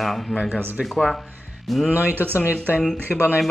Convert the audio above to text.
Mega zwykła. No i to, co mnie tutaj chyba najbardziej